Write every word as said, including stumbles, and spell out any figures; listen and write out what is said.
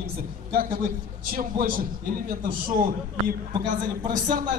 Как и вы, чем больше элементов шоу и показаний профессиональных.